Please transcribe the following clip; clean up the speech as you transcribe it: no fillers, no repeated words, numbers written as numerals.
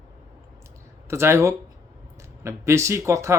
তো যাই হোক, বেশি কথা।